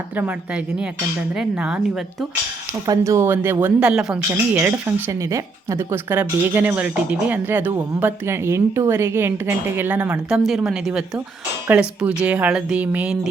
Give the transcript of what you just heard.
ಮಾತ್ರ ಮಾಡ್ತಾಯಿದ್ದೀನಿ. ಯಾಕಂತಂದರೆ ನಾನಿವತ್ತು ಒಂದಲ್ಲ ಫಂಕ್ಷನು, ಎರಡು ಫಂಕ್ಷನ್ ಇದೆ. ಅದಕ್ಕೋಸ್ಕರ ಬೇಗನೆ ಹೊರಟಿದ್ದೀವಿ. ಅಂದರೆ ಅದು 9 8:30ಗೆ 8 ಗಂಟೆಗೆಲ್ಲ ನಮ್ಮ ಅಣ್ಣ ತಮ್ಮದಿರ ಮನೇದು ಇವತ್ತು ಕಳಸ ಪೂಜೆ, ಹಳದಿ, ಮೆಹಂದಿ.